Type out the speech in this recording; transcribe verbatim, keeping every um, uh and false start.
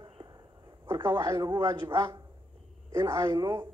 Marka waxaa inagu waajib ah in aynu.